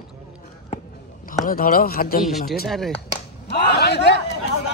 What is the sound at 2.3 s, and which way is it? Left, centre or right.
Speech, centre.